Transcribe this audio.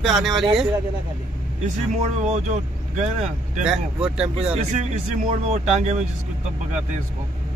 पे आने वाली है। इसी मोड़ में वो जो गए ना टेम्पो, वो टेम्पो जा रहा है। इसी मोड़ में वो टांगे में जिसको तब भगाते हैं इसको।